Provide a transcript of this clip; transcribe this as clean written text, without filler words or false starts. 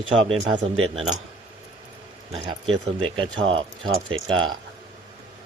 ชอบเล่นพระสมเด็จนะเนาะ นะครับ เจอสมเด็จก็ชอบชอบเสร็จก็